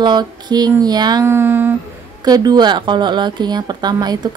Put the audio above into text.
Locking yang kedua. Kalau locking yang pertama itu